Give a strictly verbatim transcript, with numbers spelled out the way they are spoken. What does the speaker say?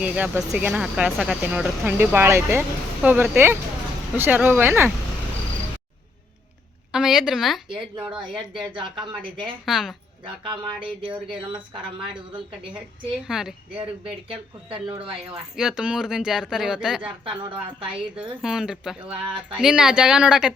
ಈಗ ಬಸ್ಸಿಗೆನ ಕಳ್ಸಕತ್ತೀನಿ ನೋಡ್ರಿ. ಥಂಡಿ ಭಾಳ ಐತೆ. ಹೋಗ್ಬರ್ತಿ, ಹುಷಾರು ಹೋಗ್ಬೇನ ಅಮ್ಮ. ಎದ್ರಮ್ಮ? ಎದ್ ನೋಡುವ, ಎದ್ದೆ ಜಳಕ ಮಾಡಿದೆ. ಹಾಂ ಅಮ್ಮ. ಜಳಕ ಮಾಡಿ ದೇವ್ರಿಗೆ ನಮಸ್ಕಾರ ಮಾಡಿ ಉದನ್ ಕಡ್ಡಿ ಹಚ್ಚಿ ಹಾಂ ರೀ. ದೇವ್ರಿಗೆ ಬೇಡ್ಕೊಂಡ್ ಕುಂತಾನೆ ನೋಡುವ ಯವ್ವ. ಇವತ್ತು ಮೂರು ದಿನ ಜಾರ್ತಾರ ಇವತ್ತು. ಜರ್ತಾ ನೋಡುವ ತಾಯಿದು. ಹ್ಞೂ ರೀಪ್ಪ. ಯವ್ವ ತಾಯಿ. ನಿನ್ನ ಆ ಜಾಗ ನೋಡಕತ್ತಿ.